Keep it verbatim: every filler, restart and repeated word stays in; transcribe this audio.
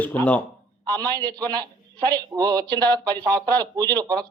చేసుకుందాం. అమ్మాయిని తెచ్చుకున్నా సరే, వచ్చిన తర్వాత పది సంవత్సరాలు పూజలు పునస్కారాలు.